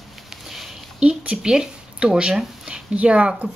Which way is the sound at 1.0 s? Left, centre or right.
Right.